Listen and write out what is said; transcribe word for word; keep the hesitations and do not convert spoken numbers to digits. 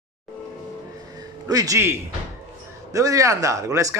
Luigi, dove devi andare? Con le scarpe?